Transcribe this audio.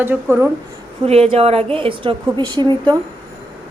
যোগাযোগ করুন, ফুরিয়ে যাওয়ার আগে, স্টক খুবই সীমিত।